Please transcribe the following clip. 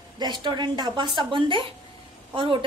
Restaurant, dhaba सब बंद है और होटल।